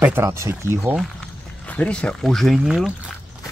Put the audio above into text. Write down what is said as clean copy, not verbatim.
Petra III., který se oženil.